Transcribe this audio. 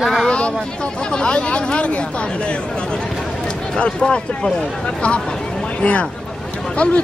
कल फर्स्ट पर कहाँ पर? यहाँ। कल भी।